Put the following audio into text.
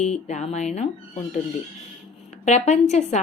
రామాయణం ఉంటుంది. ప్రపంచ.